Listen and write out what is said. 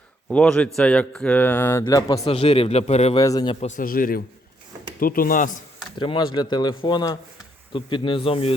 Ложиться як для пасажирів, для перевезення пасажирів. Тут у нас тримач для телефона, тут під низом.